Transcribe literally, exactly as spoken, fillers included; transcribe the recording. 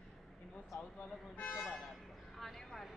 लेकिन वो साउथ वाला प्रोजेक्ट कब आ रहा है आपका? आने वाला।